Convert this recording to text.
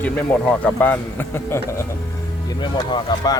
กินไม่หมดห่อกลับบ้าน กินไม่หมดห่อกลับบ้าน